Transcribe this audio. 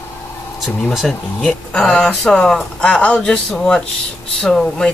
すみません。いいえ。 So I'll just watch. So my